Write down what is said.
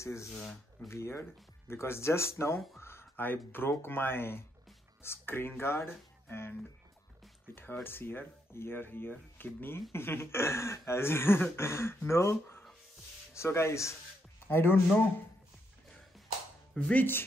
This is weird because just now I broke my screen guard and it hurts here, here, here, kidney. As you know. So guys, I don't know which.